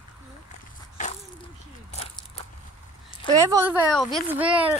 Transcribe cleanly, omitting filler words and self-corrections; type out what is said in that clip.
Rewolwerowiec